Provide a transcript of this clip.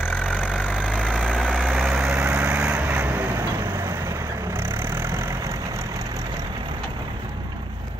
(no speech)